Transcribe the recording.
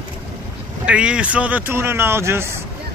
You saw the tuna now, just.